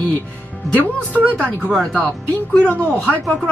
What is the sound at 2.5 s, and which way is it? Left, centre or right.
Speech, left.